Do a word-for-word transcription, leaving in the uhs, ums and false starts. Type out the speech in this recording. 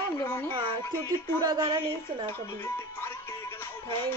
हम लोगों ने। हाँ, क्योंकि पूरा गाना नहीं सुना कभी। Thank.